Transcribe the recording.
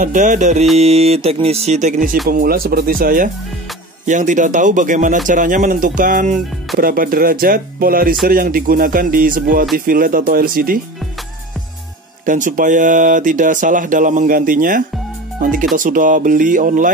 Ada dari teknisi-teknisi pemula seperti saya yang tidak tahu bagaimana caranya menentukan berapa derajat polarizer yang digunakan di sebuah TV LED atau LCD. Dan supaya tidak salah dalam menggantinya, nanti kita sudah beli online.